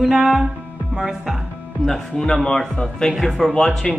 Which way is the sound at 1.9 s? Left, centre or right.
Centre.